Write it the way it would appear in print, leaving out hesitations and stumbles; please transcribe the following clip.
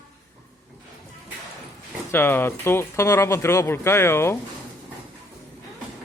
자, 또 터널 한번 들어가 볼까요?